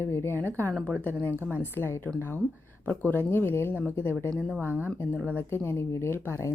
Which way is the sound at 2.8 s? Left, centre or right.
Left.